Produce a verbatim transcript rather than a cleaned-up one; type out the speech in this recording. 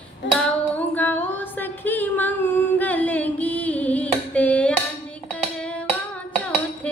गाओ गाओ सखी मंगल गीत, आज करवा चौथ।